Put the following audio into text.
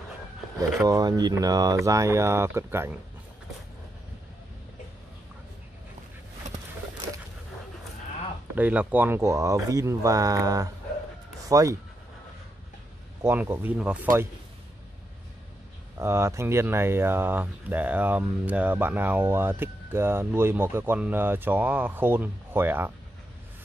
Để cho nhìn dai cận cảnh. Đây là con của Vin và Phây. Con của Vin và Phây. Thanh niên này để bạn nào thích nuôi một cái con chó khôn khỏe.